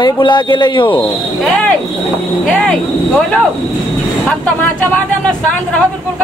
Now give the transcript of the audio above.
नहीं बुला के लई हो। ए, ए, बोलो, हम तमाचा मार दे, हमने शांत रहो बिल्कुल।